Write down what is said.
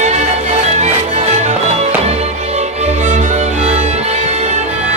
(no speech)